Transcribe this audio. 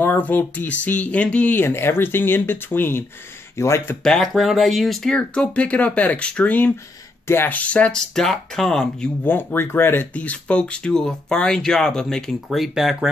Marvel, DC, Indie, and everything in between. You like the background I used here? Go pick it up at extreme-sets.com. You won't regret it. These folks do a fine job of making great background.